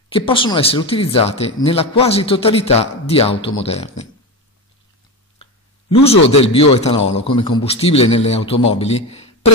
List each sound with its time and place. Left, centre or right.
0.1 s speech: centre
5.4 s a sound: centre
6.4 s a man's voice: centre